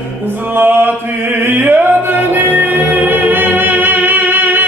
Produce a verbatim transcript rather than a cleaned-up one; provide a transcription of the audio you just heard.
Золотые дни.